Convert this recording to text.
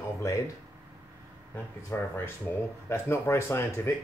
Of lead. It's very, very small. That's not very scientific.